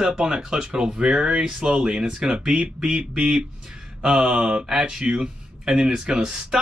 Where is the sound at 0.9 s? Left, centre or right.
Right.